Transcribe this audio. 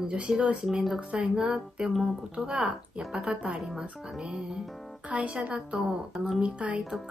女子同士めんどくさいなって思うことがやっぱ多々ありますかね。会社だと飲み会とか。